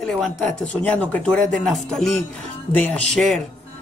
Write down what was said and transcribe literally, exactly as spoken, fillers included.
Levantaste soñando que tú eres de Naftalí, de Asher.